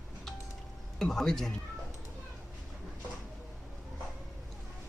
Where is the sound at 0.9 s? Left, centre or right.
Centre.